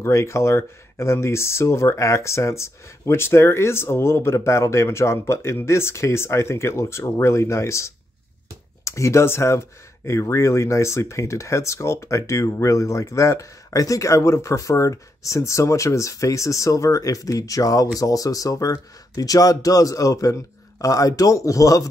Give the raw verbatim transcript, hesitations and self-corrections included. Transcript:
Gray color, and then these silver accents, which there is a little bit of battle damage on, but in this case, I think it looks really nice. He does have a really nicely painted head sculpt. I do really like that. I think I would have preferred, since so much of his face is silver, if the jaw was also silver. The jaw does open. Uh, I don't love